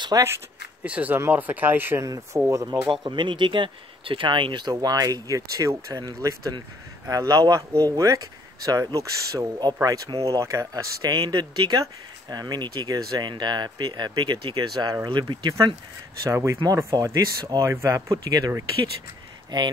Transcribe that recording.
Slashed. This is a modification for the McLaughlin Minidigger to change the way you tilt and lift and lower all work. So it looks or operates more like a standard digger. Mini diggers and bigger diggers are a little bit different. So we've modified this. I've put together a kit and